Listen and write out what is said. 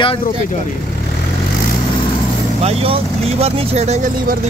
क्या ड्रॉपेज आ रही है? भाइयों लीवर नहीं छेड़ेंगे, लीवर।